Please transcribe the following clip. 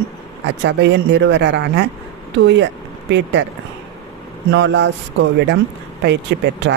அச்சபையின் நிறுவனரான தூய பீட்டர் நோலாஸ்கோவிடம் பயிற்சி பெற்றார்.